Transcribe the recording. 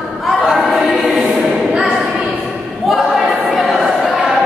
Наш девиз. Бодро, смело.